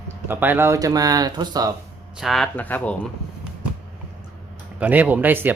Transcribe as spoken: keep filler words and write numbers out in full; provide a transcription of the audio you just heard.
ต่อไปเราจะมาทดสอบชาร์จนะครับผม ตอนนี้ผมได้เสียบ